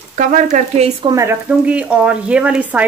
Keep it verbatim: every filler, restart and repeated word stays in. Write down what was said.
Cover करके इसको मैं रख दूंगी और ये वाली साइड।